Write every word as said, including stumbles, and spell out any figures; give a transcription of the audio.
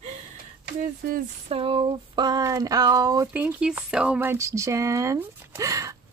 This is so fun. Oh, thank you so much, Jen.